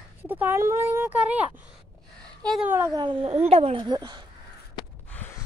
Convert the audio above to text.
ഇത് കാണുമ്പോൾ നിങ്ങൾക്കറിയാം ഏത് മുളകാണെന്ന്, ഉണ്ടമുളക്.